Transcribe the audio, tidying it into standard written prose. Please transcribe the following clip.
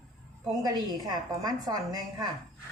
ผงกะหรี่ค่ะ ประมาณช้อนหนึ่งค่ะ